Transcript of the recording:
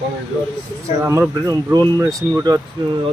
Sir, ଆମର drone machine ଗୋଟେ ଅଛି।